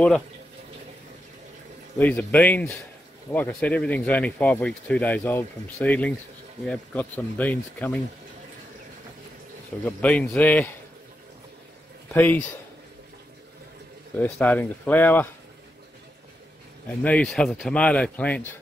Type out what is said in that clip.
Water. These are beans. Like I said, everything's only 5 weeks, 2 days old from seedlings. We have got some beans coming. So we've got beans there, peas, so they're starting to flower. And these are the tomato plants.